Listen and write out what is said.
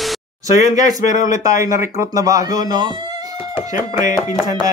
So yun guys, meron ulit tayong na-recruit na bago, no? Siyempre, pinsan na.